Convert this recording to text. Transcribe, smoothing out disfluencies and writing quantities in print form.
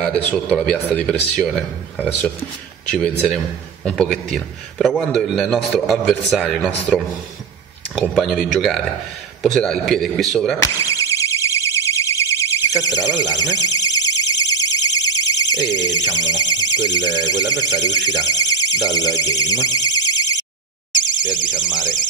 Sotto la piastra di pressione, adesso ci penseremo un pochettino. Però quando il nostro avversario, il nostro compagno di giocate, poserà il piede qui sopra, scatterà l'allarme e, diciamo, quell'avversario uscirà dal game. Per disarmare.